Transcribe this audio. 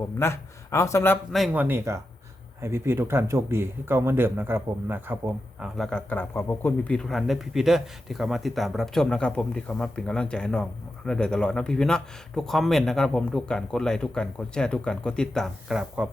ผมนะเอาสำหรับในงวดนี้ก็ ให้พี่ๆทุกท่านโชคดีคือเก่าเหมือนเดิมนะครับผมนะครับผมเอาแล้วก็กราบขอบพระคุณพี่ๆทุกท่านและพี่ๆเด้อที่เข้ามาติดตามรับชมนะครับผมที่เข้ามาเป็นกำลังใจให้น้องมาโดยตลอดนะพี่ๆเนาะทุกคอมเมนต์นะครับผมทุกการกดไลค์ทุกการกดแชร์ทุกการกดติดตามกราบขอบ